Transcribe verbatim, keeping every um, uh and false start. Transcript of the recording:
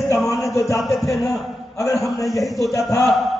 कमाने जो जाते थे ना, अगर हमने यही सोचा था।